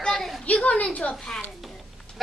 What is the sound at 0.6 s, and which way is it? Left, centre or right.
Speech, left.